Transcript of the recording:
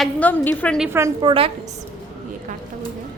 একদম different different product. ইয়ে কার্ডটা।